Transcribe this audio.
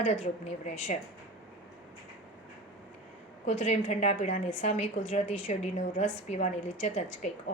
મદદરૂપ નીવડે છે. કૃત્રિમ ઠંડા પીણાની સામે કુદરતી શેરડીનો રસ પીવાની લિજ્જત જ કંઈક.